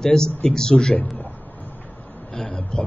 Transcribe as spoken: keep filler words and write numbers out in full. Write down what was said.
Exogène. Un